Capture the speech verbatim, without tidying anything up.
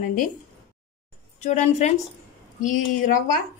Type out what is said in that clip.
అండి. చూడండి ఫ్రెండ్స్, ఈ రవ్వ.